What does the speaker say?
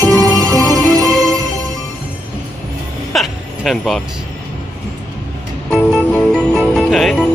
10 bucks. Okay.